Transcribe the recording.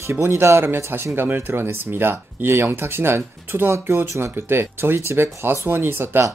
기본이다 라며 자신감을 드러냈습니다. 이에 영탁씨는 초등학교, 중학교 때 저희 집에 과수원이 있었다.